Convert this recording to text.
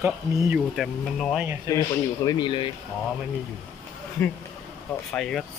ก็มีอยู่แต่มันน้อยไงใช่ไหม ไม่มีคนอยู่คือไม่มีเลย อ๋อไม่มีอยู่ ก็ไฟก็